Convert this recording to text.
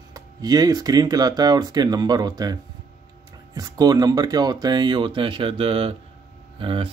ये स्क्रीन कहलाता है और इसके नंबर होते हैं। इसको नंबर क्या होते हैं, ये होते हैं शायद।